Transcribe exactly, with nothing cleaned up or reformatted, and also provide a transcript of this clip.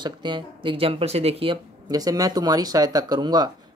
सकते हैं। एग्जाम्पल से देखिए अब, जैसे मैं तुम्हारी सहायता करूंगा।